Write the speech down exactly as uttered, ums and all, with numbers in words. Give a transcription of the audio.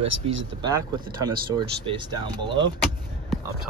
S Bs at the back with a ton of storage space down below. Up top.